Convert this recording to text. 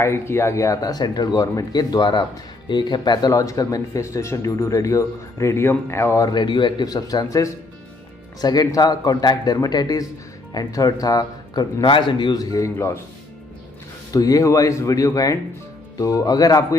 किया गया था सेंट्रल गवर्नमेंट के द्वारा। एक है pathological manifestation due to radium और radio active substances, second था contact dermatitis and third था noise induced hearing loss. तो ये हुआ इस वीडियो का एंड। तो अगर आपको